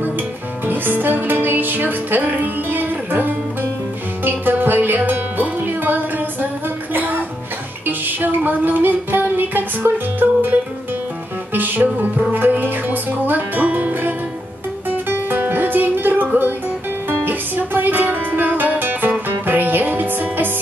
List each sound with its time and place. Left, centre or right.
0.7 s music: right